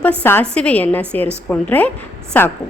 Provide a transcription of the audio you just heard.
ಸಾಸಿವೆಯನ್ನು ಸೇರಿಸ್ಕೊಂಡ್ರೆ ಸಾಕು.